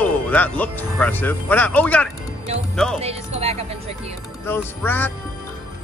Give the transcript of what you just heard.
Oh, that looked impressive. What happened? Oh, we got it. Nope. No. They just go back up and trick you. Those rat.